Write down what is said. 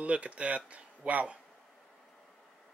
Look at that. Wow.